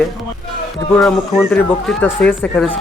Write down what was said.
ত্রিপুরার মুখ্যমন্ত্রীর বক্তৃতা শেষ। এখানে।